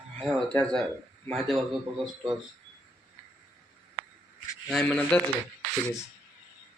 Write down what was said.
हो, त्याचा महादेवाचा उपवास असतो आज. नाही म्हणा धरले तिनेच.